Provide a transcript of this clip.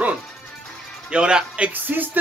Y ahora, existe